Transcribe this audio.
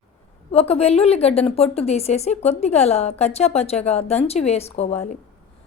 ఒక వెల్లుల్లి గడ్డను పొట్టు తీసేసి కొద్దిగా అలా కచ్చాపచ్చగా దంచి వేసుకోవాలి.